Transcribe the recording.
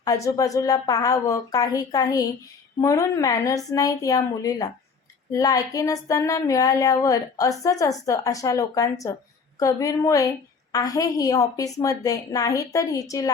आजूबाजूला पाहावं काही काही म्हणून मॅनर्स नाहीत या मुलीला. लायकी नसताना मिळाल्यावर असंच असतं अशा लोकांचं. कबीरमुळे आहे ही ऑफिसमध्ये, नाहीतर हिची.